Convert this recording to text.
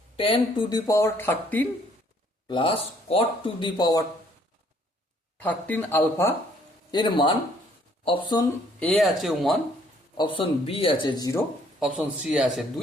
Tan to the power 13 plus cot to the power 13 alpha এর মান, option A আছে 1, option B আছে 0, option C আছে 2।